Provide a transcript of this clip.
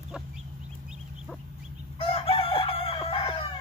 (no speech)